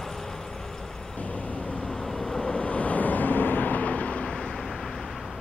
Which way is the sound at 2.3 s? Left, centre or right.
Centre.